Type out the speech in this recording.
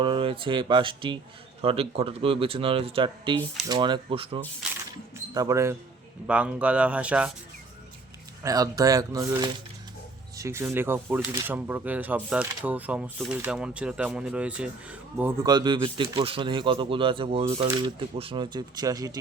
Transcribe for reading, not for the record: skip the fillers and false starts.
রয়েছে 5টি, সঠিক ঘটনা বেছে নেওয়া রয়েছে 4টি এবং অনেক প্রশ্ন। তারপরে বাংলা ভাষা অধ্যায় এক নজরে, শিক্ষণ লেখক পরিচিতি সম্পর্কে শব্দার্থ সমস্ত কিছু যেমন ছিল তেমনই রয়েছে। বহুবিকল্প ভিত্তিক প্রশ্ন দেখে কতগুলো আছে, বহুবিকল্প ভিত্তিক প্রশ্ন রয়েছে 86টি।